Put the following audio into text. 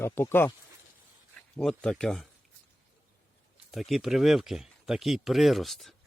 А поки от такі прививки, такий прирост.